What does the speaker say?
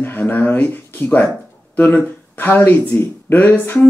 하나의 기관 또는 칼리지를